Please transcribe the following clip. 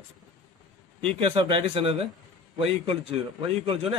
Equation of directrix என்னது? Y equal 0. Y equal 0.